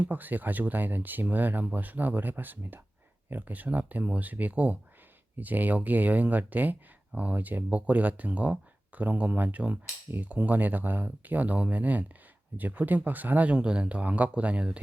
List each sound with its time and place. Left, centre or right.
0.0 s speech: right